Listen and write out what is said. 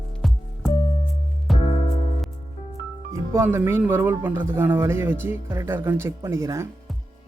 இப்போ அந்த மீன் வறுவல் பண்ணுறதுக்கான வலையை வச்சு கரெக்டாக இருக்கான்னு செக் பண்ணிக்கிறேன்.